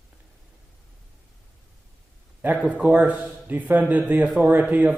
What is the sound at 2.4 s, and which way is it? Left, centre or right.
A man's voice, centre.